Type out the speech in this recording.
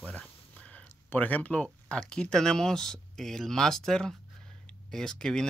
Fuera. Por ejemplo, aquí tenemos el máster, es que viene.